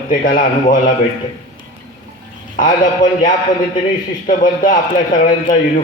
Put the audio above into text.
प्रत्येकाला अनुभवायला भेटते. आज आपण ज्या पद्धतीने शिस्तबद्ध आपल्या सगळ्यांचा युनिफॉर्म.